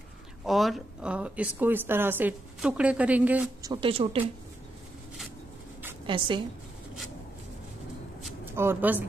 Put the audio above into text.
और इसको इस तरह से टुकड़े करेंगे छोटे छोटे ऐसे, और बस।